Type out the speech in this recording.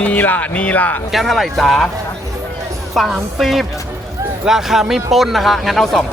นี่ล่ะ นี่ล่ะ แก้วเท่าไหร่จ๊ะ30 ราคาไม่ปล้นนะคะ งั้นเอาสอง